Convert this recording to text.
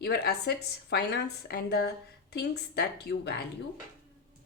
Your assets, finance and the things that you value.